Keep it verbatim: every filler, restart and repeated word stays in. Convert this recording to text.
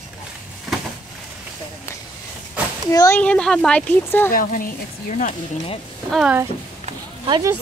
You're letting him have my pizza? Well, honey, it's you're not eating it. Uh, I just.